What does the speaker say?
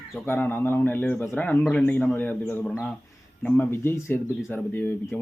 சொக்காரா நான் தான் நெல்லை பேசுகிறேன். நண்பர்கள், இன்றைக்கி நம்ம வெளியே பற்றி பேச போகிறோம்னா, நம்ம விஜய் சேதுபதி சாரை பற்றி மிகவும்.